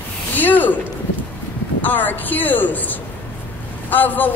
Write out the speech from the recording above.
You are accused of a